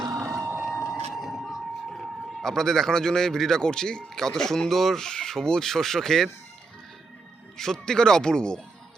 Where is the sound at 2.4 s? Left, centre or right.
Centre.